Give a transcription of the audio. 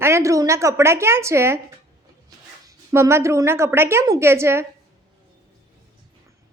અને ધ્રુવના કપડાં ક્યાં છે? મમ્મા ધ્રુવના કપડાં ક્યાં મૂકે છે?